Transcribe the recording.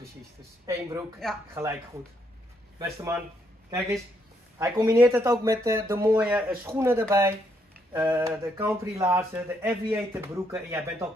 Precies, dus één broek, Ja. Gelijk goed. Beste man, kijk eens. Hij combineert het ook met de mooie schoenen erbij. De country laarzen, de aviator broeken. En jij bent al